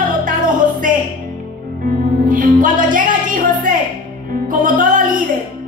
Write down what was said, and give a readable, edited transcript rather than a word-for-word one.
Dotado José. Cuando llega allí José, como todo líder,